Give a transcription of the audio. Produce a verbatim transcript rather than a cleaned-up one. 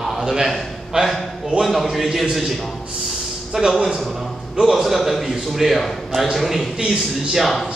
对不对？哎，我问同学一件事情哦，这个问什么呢？如果是个等比数列哦，来，请问你第十项。